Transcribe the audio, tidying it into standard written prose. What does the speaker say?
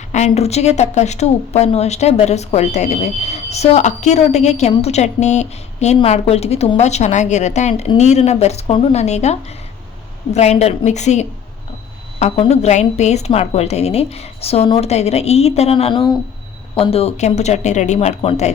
And ರುಚಿಗೆ ತಕ್ಕಷ್ಟು ಉಪ್ಪನ್ನು ಅಷ್ಟೇ ಬೆರೆಸ್ಕೊಳ್ತಾ ಇದ್ದೀವಿ. ಸೊ ಅಕ್ಕಿ ರೊಟ್ಟಿಗೆ ಕೆಂಪು ಚಟ್ನಿ ಏನು ಮಾಡ್ಕೊಳ್ತೀವಿ, ತುಂಬ ಚೆನ್ನಾಗಿರುತ್ತೆ. ಆ್ಯಂಡ್ ನೀರನ್ನು ಬೆರೆಸ್ಕೊಂಡು ನಾನೀಗ ಗ್ರೈಂಡರ್ ಮಿಕ್ಸಿ ಹಾಕ್ಕೊಂಡು ಗ್ರೈಂಡ್ ಪೇಸ್ಟ್ ಮಾಡ್ಕೊಳ್ತಾ ಇದ್ದೀನಿ. ಸೊ ನೋಡ್ತಾ ಇದ್ದೀರಾ, ಈ ಥರ ನಾನು ಒಂದು ಕೆಂಪು ಚಟ್ನಿ ರೆಡಿ ಮಾಡ್ಕೊಳ್ತಾ ಇದ್ದೀನಿ.